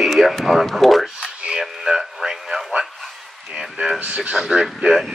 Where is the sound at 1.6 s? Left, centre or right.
Centre.